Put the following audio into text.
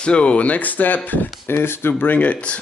So next step is to bring it